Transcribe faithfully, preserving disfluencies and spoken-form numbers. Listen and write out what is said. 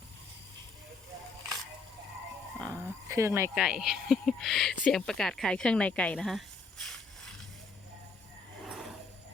อ่าเครื่องในไก่ เสียงประกาศขายเครื่องในไก่นะคะ